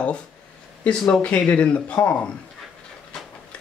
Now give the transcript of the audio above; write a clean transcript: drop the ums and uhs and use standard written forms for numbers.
Is located in the palm.